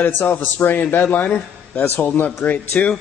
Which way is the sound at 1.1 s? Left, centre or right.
Left.